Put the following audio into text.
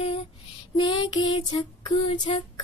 내게 자꾸 자꾸.